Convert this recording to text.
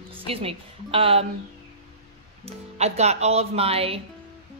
Excuse me. I've got all of my